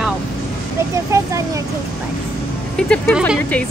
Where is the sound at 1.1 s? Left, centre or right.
Centre.